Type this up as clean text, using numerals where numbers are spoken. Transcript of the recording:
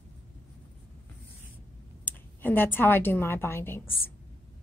And that's how I do my bindings.